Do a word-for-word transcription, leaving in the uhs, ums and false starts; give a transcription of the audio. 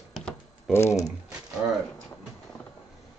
Boom. All right.